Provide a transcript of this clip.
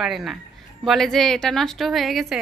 পারে না, বলে যে এটা নষ্ট হয়ে গেছে।